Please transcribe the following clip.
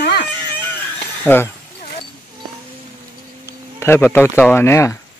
Thaij puas tau txaus ne?